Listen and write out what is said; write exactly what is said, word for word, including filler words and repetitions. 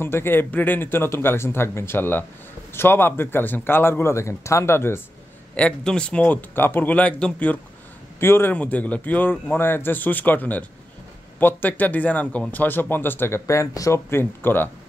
থেকে এভরিডে নিত্য নতুন কালেকশন থাকবে ইনশাল্লাহ, সব আপডেট কালেকশন। কালারগুলো দেখেন, ঠান্ডা ড্রেস, একদম স্মুথ, কাপড়গুলো একদম পিওর, পিওরের মধ্যে, এগুলো পিওর মনে হয় যে সুইস কটনের। প্রত্যেকটা ডিজাইন আনকমন। ছয়শো পঞ্চাশ টাকা, প্যান্ট সব প্রিন্ট করা।